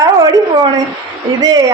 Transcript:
ഓടി പോണ്. ഇത്.